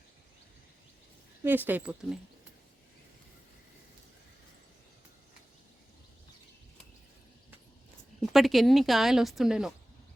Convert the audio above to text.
Waste అయిపోతున్నాయి. ఇప్పటికి ఎన్ని కాయలు వస్తుండేనో.